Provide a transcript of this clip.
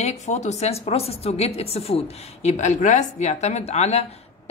Make photosynthesis process to get its food. يبقى ال grass بيعتمد على.